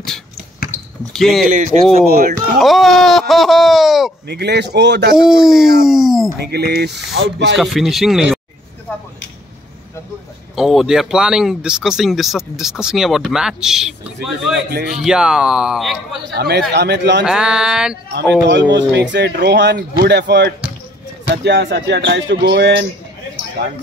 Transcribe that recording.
Nikhilesh gets the ball. Oh! Nikhilesh, oh, that's a good layup. Nikhilesh. इसका finishing नहीं। Oh, they are planning, discussing about the match. Executing a play. Yeah. Amit launches. And Amit almost makes it. Rohan, good effort. Satya tries to go in. Can't.